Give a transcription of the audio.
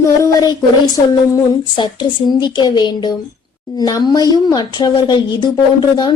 இன்னொருவரை குறை சொல்லும் முன் சற்று சிந்திக்க வேண்டும். நம்மையும் மற்றவர்கள் இதுபோன்றுதான்.